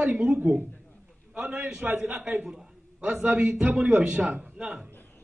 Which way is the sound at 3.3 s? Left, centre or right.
Right.